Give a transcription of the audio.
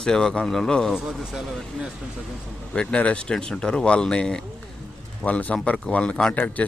సేవా కేంద్రంలో veterinary assistants ఉంటారు. వాళ్ళని కాంటాక్ట్ చేసి.